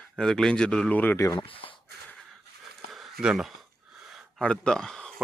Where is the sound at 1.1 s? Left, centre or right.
Left.